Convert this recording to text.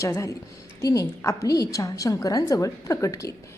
झाली. तिने आपली इच्छा शंकरांजवळ प्रकट केली.